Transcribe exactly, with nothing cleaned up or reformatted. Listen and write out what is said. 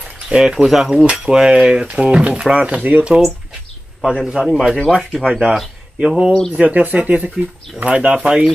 É, com os arbustos, é, com, com plantas, e eu tô fazendo os animais. Eu acho que vai dar. Eu vou dizer, eu tenho certeza que vai dar para ir.